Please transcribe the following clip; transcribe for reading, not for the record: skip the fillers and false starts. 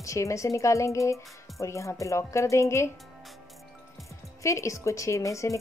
6 में से निकालेंगे और यहाँ पे लॉक कर देंगे। फिर इसको 6 में से।